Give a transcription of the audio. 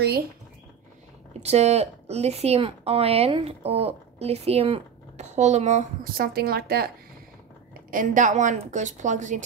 It's a lithium ion or lithium polymer or something like that, and that one goes plugs into.